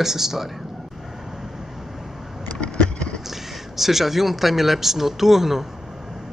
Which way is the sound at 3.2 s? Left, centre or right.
Centre.